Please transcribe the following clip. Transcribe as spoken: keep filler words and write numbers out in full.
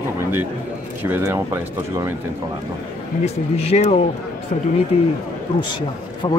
Quindi ci vedremo presto, sicuramente entro l'anno. Ministro, il disgelo Stati Uniti-Russia.